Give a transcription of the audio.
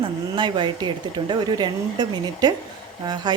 നന്നായി വഴറ്റിയെടുത്തിട്ടുണ്ട്. ഒരു 2 minute high.